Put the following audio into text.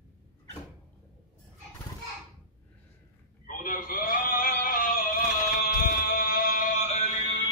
حنفاء.